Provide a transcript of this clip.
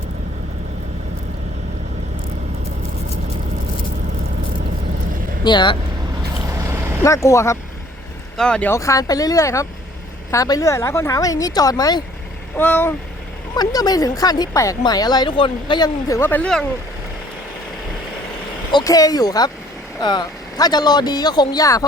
เนี่ยฮะ น่ากลัวครับ ก็เดี๋ยวคานไปเรื่อยๆครับ คานไปเรื่อยหลายคนถามว่าอย่างนี้จอดไหม ว่า มันก็ไม่ถึงขั้นที่แปลกใหม่อะไรทุกคนก็ยังถือว่าเป็นเรื่อง โอเคอยู่ครับ ถ้าจะรอดีก็คงยากเพราะ